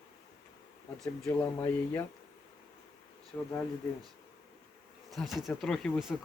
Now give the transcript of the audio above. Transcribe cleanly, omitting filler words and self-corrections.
А це бджола має яд. Все, далі дивимося. Значить, це трохи високо.